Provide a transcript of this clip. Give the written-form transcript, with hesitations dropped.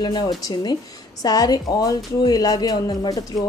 వచ్చింది. Sari all through ఇలాగే ఉందన్నమాట. త్రూ.